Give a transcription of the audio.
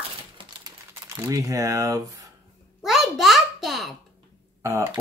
We have Where's that?